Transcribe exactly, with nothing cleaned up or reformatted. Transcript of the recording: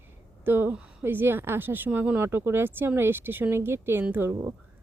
তো ওই যে আসার সময় এখন অটো করে আসছি, আমরা স্টেশনে গিয়ে ট্রেন ধরবো।